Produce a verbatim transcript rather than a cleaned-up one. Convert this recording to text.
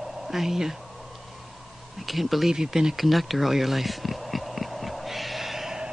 I, uh, I can't believe you've been a conductor all your life.